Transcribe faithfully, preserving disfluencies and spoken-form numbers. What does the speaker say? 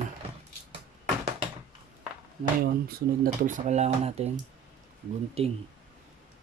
Ngayon, sunod na tools na kailangan natin, gunting.